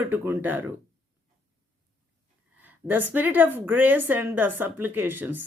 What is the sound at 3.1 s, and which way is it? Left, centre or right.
A woman's voice, centre.